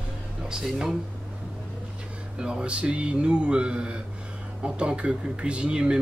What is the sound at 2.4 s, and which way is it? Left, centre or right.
Speech, centre.